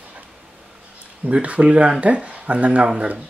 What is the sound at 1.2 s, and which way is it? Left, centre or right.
Speech, right.